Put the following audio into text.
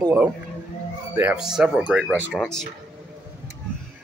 Below. They have several great restaurants.